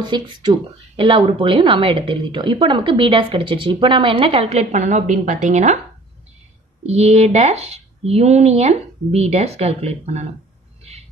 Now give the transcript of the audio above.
6 2 எல்லா உறுப்புகளையும் நாம எடுத்து எழுதிட்டோம். இப்போ நமக்கு பி டேஷ் கிடைச்சிருச்சு. இப்போ நாம என்ன கால்குலேட் பண்ணணும் அப்படின்னு பார்த்தீங்கன்னா A dash union B dash calculate பண்ணணும்.